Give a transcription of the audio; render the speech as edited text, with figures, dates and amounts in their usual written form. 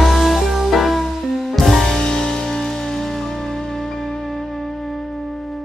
(no speech)